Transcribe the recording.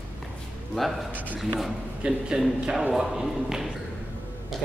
Left is no. Can cattle walk in and fence?